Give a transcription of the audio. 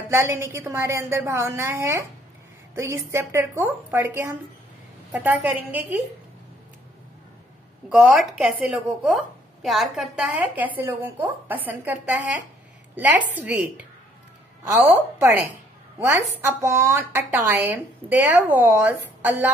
बदला लेने की तुम्हारे अंदर भावना है। तो इस चैप्टर को पढ़ के हम पता करेंगे कि गॉड कैसे लोगों को प्यार करता है, कैसे लोगों को पसंद करता है। Let's read. आओ पढ़ें। Once upon a time there was a